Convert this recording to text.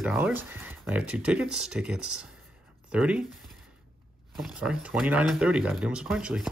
I have two tickets, tickets 30, oh, sorry, 29 and 30. Got to do them sequentially.